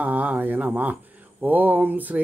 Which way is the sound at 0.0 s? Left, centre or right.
Right.